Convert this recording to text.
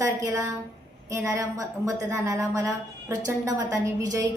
तारखेला येणाऱ्या मतदानाला मला प्रचंड मतांनी विजयी.